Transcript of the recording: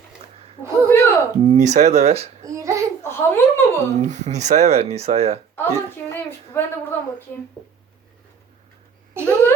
Bu kokuyor. Nisa'ya da ver. İğrenç. Hamur mu bu? Nisa'ya ver, Nisa'ya. Al bakayım neymiş bu? Ben de buradan bakayım. Ne bu?